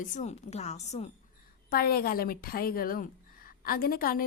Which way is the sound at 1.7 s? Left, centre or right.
Left.